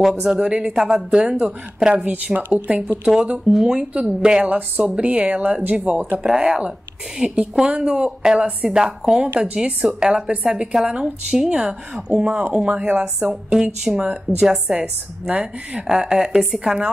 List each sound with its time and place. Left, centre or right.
0.0 s speech: centre
2.0 s a woman's voice: right
3.5 s a woman's voice: centre
6.2 s a woman's voice: centre
13.3 s speech: centre